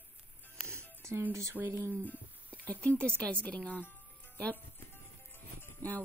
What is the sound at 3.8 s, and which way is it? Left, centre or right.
Music, left.